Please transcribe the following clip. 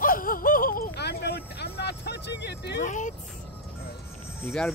I'm not touching it, dude. What? You gotta.